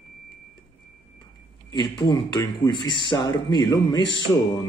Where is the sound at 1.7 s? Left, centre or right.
Centre.